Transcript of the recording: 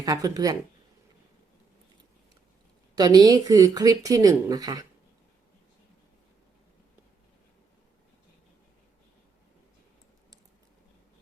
คะเพื่อนๆ ตัวนี้คือคลิปที่1นะคะ